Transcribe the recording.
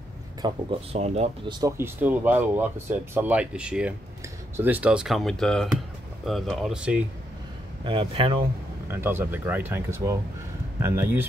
A couple got signed up. The stock is still available, like I said, so late this year. So this does come with the Odyssey panel, and it does have the grey tank as well. And they use